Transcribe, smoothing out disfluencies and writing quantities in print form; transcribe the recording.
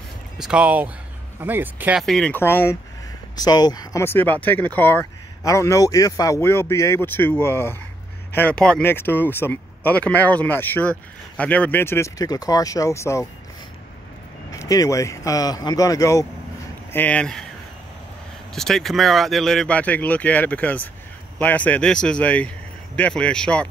It's called, I think it's Caffeine and Chrome. So I'm gonna see about taking the car. I don't know if I will be able to have it parked next to some other Camaros. I'm not sure. I've never been to this particular car show. So anyway, I'm gonna go and just take the Camaro out there, let everybody take a look at it, because like I said, this is a definitely a sharp